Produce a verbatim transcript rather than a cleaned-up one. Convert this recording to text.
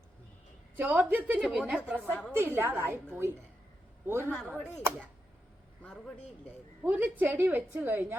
ചോദ്യത്തിന് പിന്നെ പ്രസക്തി ഇല്ലാതായി പോയി. ഒരു മറുപടി ഇല്ല, മറുപടി ഇല്ലായിരുന്നു. ഒരു ചെടി വെച്ച് കഴിഞ്ഞാൽ.